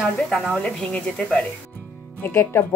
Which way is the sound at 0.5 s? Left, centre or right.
Centre.